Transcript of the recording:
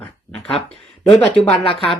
นะครับ โดยปัจจุบันราคา